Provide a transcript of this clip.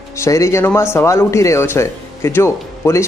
શહેરીજનોમાં સવાલ ઉઠી રહ્યો છે કે જો પોલીસ